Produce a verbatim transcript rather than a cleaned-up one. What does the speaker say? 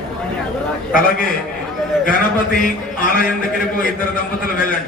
అలాగే గణపతి ఆలయం దగ్గరకు ఇద్దరు దంపతులు వెళ్ళండి.